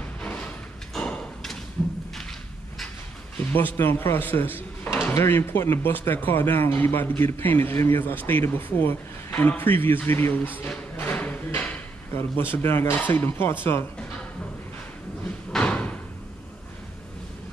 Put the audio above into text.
The bust down process. Very important to bust that car down when you're about to get it painted, you hear me? As I stated before in the previous videos. Gotta bust it down, gotta take them parts out.